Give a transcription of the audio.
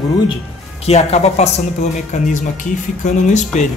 Grude que acaba passando pelo mecanismo aqui e ficando no espelho.